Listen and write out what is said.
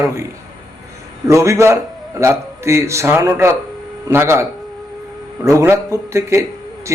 আরোহী। রবিবার রাত্রি 9:30 নাগাদ রঘুনাথপুর থেকে।